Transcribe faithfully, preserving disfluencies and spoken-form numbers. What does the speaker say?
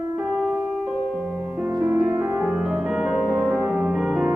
(no speech)